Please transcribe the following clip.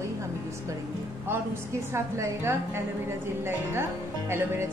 वही हम यूज़ करेंगे। और उसके साथ लगेगा aloe vera gel लगेगा। Aloe vera.